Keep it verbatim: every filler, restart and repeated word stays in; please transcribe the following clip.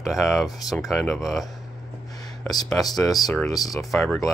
To have some kind of a asbestos, or this is a fiberglass.